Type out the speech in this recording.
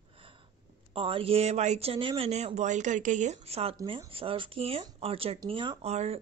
और ये वाइट चने मैंने बॉईल करके ये साथ में सर्व किए हैं, और चटनियाँ और।